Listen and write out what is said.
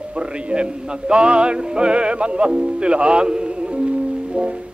För jämnan ska en sjöman vara till hands.